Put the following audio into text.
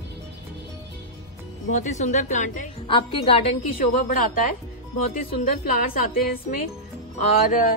बहुत ही सुंदर प्लांट है, आपके गार्डन की शोभा बढ़ाता है। बहुत ही सुंदर फ्लावर्स आते हैं इसमें और।